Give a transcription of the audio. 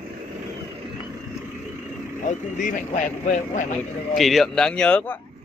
Thôi cụ đi mạnh khỏe, cụ về cũng khỏe mạnh. Kỷ niệm đáng nhớ quá.